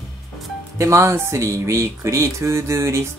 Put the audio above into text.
で、 Monthly、Weekly、To-Do List。